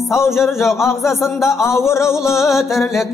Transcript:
Сау жер жоқ ағзасында ауырулы тірлік.